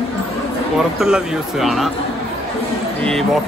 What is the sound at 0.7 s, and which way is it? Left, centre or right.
Speech, centre.